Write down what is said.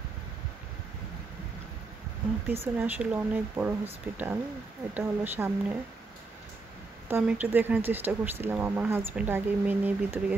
পিছনে আসলে অনেক বড় হসপিটাল, এটা হলো সামনে। তো আমি একটু দেখানোর চেষ্টা করছিলাম, আমার হাজব্যান্ড আগে মেয়ে নিয়ে ভিতরে।